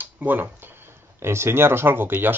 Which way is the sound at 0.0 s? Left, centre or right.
Right.